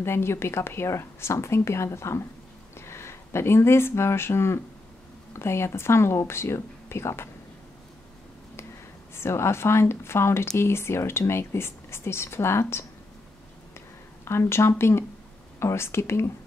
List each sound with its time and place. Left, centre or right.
0.0 s a woman's voice: left
9.1 s a woman's voice: left
14.2 s a woman's voice: left